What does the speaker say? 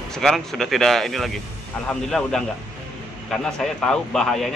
Sekarang sudah tidak ini lagi? Alhamdulillah udah enggak. Karena saya tahu bahayanya.